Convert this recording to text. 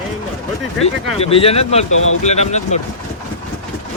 બધી છે. કે બીજે નથી મળતો, આમાં ઉપલેટામાં નથી મળતો.